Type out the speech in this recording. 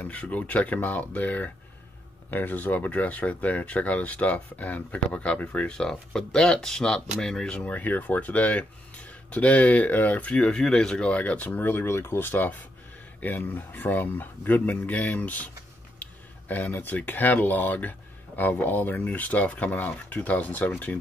So go check him out there. There's his web address right there. Check out his stuff and pick up a copy for yourself. But that's not the main reason we're here for today. Today, a few days ago, I got some really, really cool stuff in from Goodman Games, and it's a catalog of all their new stuff coming out for 2017.